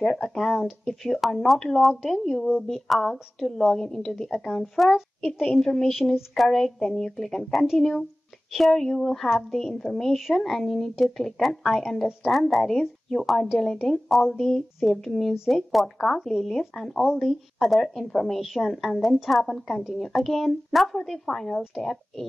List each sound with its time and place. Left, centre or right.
0.0 s a woman's voice: centre
4.9 s a child's voice: centre
5.5 s a woman's voice: centre